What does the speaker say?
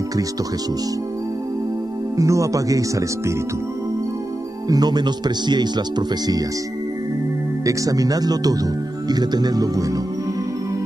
Cristo Jesús. No apaguéis al Espíritu. No menospreciéis las profecías. Examinadlo todo y retened lo bueno.